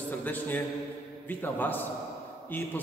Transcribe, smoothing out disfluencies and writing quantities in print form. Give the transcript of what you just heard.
Serdecznie witam Was i